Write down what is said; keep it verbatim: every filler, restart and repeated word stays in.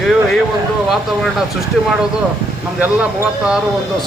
ಈ ಒಂದು ವಾತಾವರಣ ಸೃಷ್ಟಿ ಮಾಡೋದು ನಮ್ಮದೆಲ್ಲ ಮೂವತ್ತಾರು ಒಂದು.